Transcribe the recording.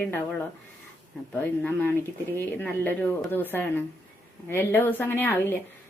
ഉണ്ടാവുള്ളൂ. അപ്പോൾ ഇന്ന് അമ്മാമിക്ക് ഇത്തിരി നല്ലൊരു ദിവസമാണ്. എല്ലാ ദിവസവും അങ്ങനെ ആവില്ല.